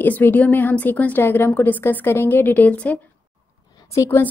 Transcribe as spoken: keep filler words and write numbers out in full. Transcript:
इस वीडियो में हम सीक्वेंस डायग्राम को डिस्कस करेंगे डिटेल से। सीक्वेंस।